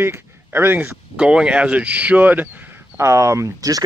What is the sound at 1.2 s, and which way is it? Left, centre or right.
Speech, centre.